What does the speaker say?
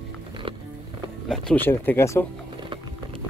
Las truchas en este caso.